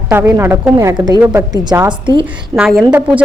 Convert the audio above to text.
கரெக்டாகவே நடக்கும். எனக்கு தெய்வ பக்தி ஜாஸ்தி. நான் எந்த பூஜை